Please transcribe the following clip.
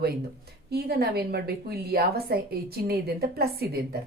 Wine. ಈಗ ನಾವೇನು ಮಾಡಬೇಕು? ಇಲ್ಲಿ ಯಾವ ಚಿಹ್ನೆ ಇದೆ ಅಂತ, ಪ್ಲಸ್ ಇದೆ ಅಂತ.